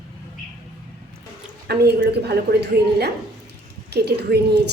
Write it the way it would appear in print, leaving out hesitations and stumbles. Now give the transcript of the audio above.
আমি এগুলোকে ভালো করে ধুয়ে নিলাম, কেটে ধুয়ে নিয়েছি।